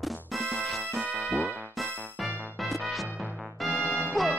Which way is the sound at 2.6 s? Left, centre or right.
Centre.